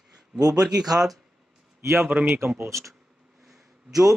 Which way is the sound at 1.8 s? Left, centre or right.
Right.